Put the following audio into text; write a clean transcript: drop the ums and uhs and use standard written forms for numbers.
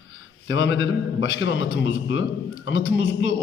Devam edelim. Başka bir anlatım bozukluğu. Anlatım bozukluğu.